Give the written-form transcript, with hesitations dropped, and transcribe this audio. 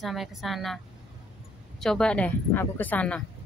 Sampai ke sana. Coba deh aku ke sana.